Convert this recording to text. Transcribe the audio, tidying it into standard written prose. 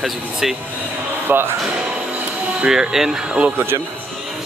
As you can see, but we are in a local gym.